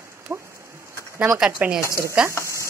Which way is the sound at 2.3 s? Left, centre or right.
Left.